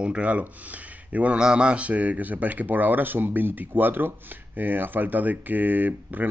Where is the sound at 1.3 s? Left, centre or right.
Centre.